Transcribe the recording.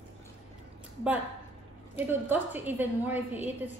But it would cost you even more if you eat it.